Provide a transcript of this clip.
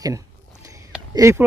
দেখেন এই।